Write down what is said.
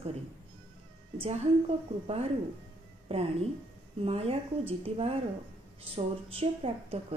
କରେ, ଯାହାଙ୍କ କୃପାରୁ ପ୍ରାଣୀ ମାୟାକୁ ଜିତିବାର ଶୌର୍ଯ୍ୟ ପ୍ରାପ୍ତ କରେ।